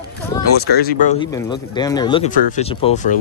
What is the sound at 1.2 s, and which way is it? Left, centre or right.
Speech, centre.